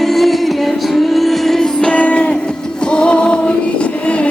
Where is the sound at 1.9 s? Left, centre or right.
Left.